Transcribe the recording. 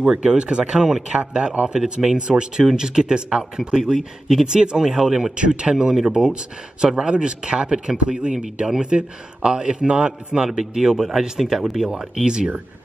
Where it goes, because I kind of want to cap that off at its main source too and just get this out completely. You can see it's only held in with two 10 millimeter bolts, so I'd rather just cap it completely and be done with it. If not, it's not a big deal, but I just think that would be a lot easier.